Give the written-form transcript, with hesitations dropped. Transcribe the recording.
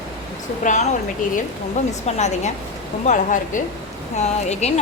சூப்பரான ஒரு மெட்டீரியல், ரொம்ப மிஸ் பண்ணாதீங்க. ரொம்ப அழகாக இருக்குது. எகெயின்.